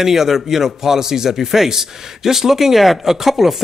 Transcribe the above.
Many other policies that we face. Just looking at a couple of